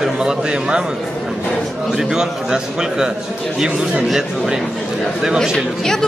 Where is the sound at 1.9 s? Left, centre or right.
Centre.